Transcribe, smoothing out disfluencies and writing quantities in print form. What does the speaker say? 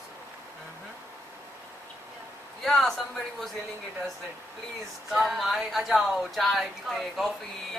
Yeah, somebody was yelling at us that please come, aa jao, chai pite, coffee.